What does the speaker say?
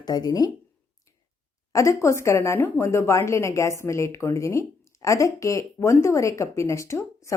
ಇದ್ದೀನಿ. ಅದಕ್ಕೋಸ್ಕರ ನಾನು ಒಂದು ಬಾಣಲೆನ ಗ್ಯಾಸ್ ಮೇಲೆ ಇಟ್ಕೊಂಡಿದ್ದೀನಿ. ಅದಕ್ಕೆ 1.5 ಕಪ್ಪಿನಷ್ಟು.